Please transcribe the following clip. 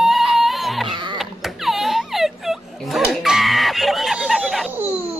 Ano? Yung malaki na.